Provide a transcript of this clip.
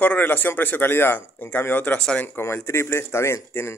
Por relación precio-calidad, en cambio otras salen como el triple, está bien, tienen.